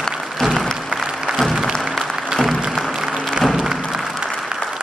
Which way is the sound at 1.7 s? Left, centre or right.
Centre.